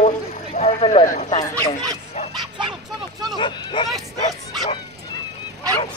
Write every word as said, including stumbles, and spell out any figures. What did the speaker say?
Overlook, thank you.